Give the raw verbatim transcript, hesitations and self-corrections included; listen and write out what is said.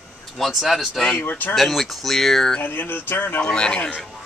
Once that is done, Hey, we're turning. Then we clear At the end of the turn, I want to the landing land. area.